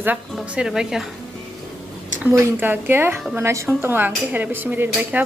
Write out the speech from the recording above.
Jak boksai rwbaikha. Bo hingka khe mwnai song tongo, ang khe here bisimi rwbaikha.